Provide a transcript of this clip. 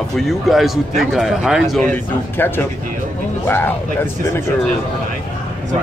For you guys who think Heinz only do ketchup, wow, that's vinegar.